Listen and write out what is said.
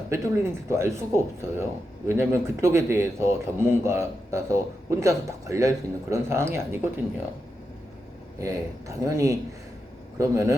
빼돌리는지도 알 수가 없어요. 왜냐면 그쪽에 대해서 전문가라서 혼자서 다 관리할 수 있는 그런 상황이 아니거든요. 예, 당연히 그러면은.